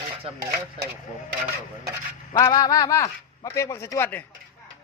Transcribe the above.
ซ้ำนี่แล้วใส่บักขมเข้าไป มา มา มา มา มาเป๊กบักสะจวดดิ